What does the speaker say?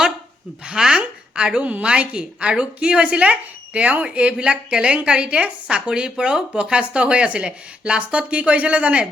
ভাং আৰু মাইকী। আৰু কি হৈছিলে, তেওঁ এইবিলাক কেলেংকাৰীতে চাকৰিৰ পৰাও বৰ্খাস্ত হৈ আছিলে। লাষ্টত কি কৰিছিলে জানে?